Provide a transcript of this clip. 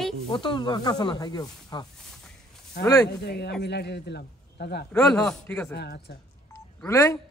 ও তো কাছে না, হাই গেও। হ্যাঁ, রোলিং। আমি লাইট দিলাম দাদা। রোল, হ্যাঁ ঠিক আছে। হ্যাঁ আচ্ছা। রোলিং।